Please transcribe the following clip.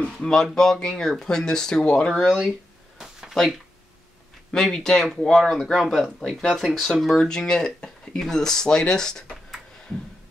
Mudbogging or putting this through water, really. Like, maybe damp water on the ground, but like nothing submerging it, even the slightest.